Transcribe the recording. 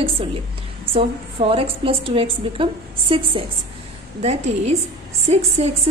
X only. So 4x plus 2x become 6x. That is 6x.